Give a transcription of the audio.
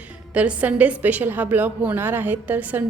तर Sunday special हा blog होणार आहे. तर संडे.